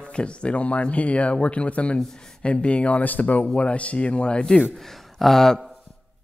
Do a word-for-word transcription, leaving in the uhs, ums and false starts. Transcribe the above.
'Cause they don't mind me uh, working with them and, and being honest about what I see and what I do. Uh,